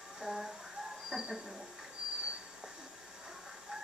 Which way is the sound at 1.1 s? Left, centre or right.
Centre.